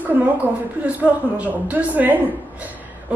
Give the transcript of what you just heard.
Comment quand on fait plus de sport pendant genre 2 semaines, on